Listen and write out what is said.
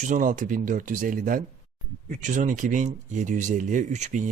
316.450'den 312.750'ye.